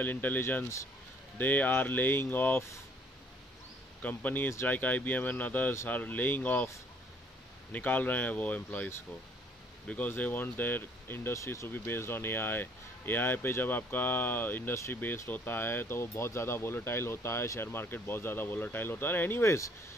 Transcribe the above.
Intelligence, they are laying off. Companies like IBM and others are laying off, निकाल रहे हैं वो employees को, because they want their industries to be based on AI. AI पे जब आपका industry based होता है तो वो बहुत ज़्यादा वोलेटाइल होता है, शेयर मार्केट बहुत ज़्यादा वोलेटाइल होता है। एनीवेज।